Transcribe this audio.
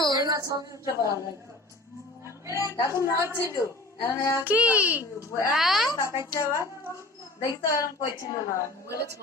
এবার ছবি উঠে ভালো লাগতো। এখন মজা ছিল। কি? হ্যাঁ? তাকাইছে আবার দেখি তো, এরকম করছিল না।